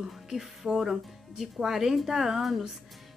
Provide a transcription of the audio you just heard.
Que foram de 40 anos.